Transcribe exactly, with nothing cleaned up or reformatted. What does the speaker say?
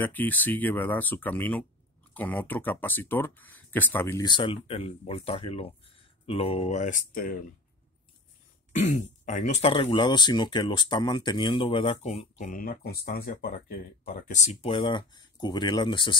Aquí sigue, ¿verdad?, su camino con otro capacitor que estabiliza el, el voltaje, lo, lo, este, ahí no está regulado, sino que lo está manteniendo, ¿verdad?, con, con una constancia para que, para que sí pueda cubrir las necesidades.